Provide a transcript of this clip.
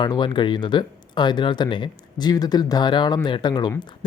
കാണുവാൻ കഴിയുന്നത്. ആയതിനാൽ തന്നെ ജീവിതത്തിൽ ധാരാളം നേട്ടങ്ങളും.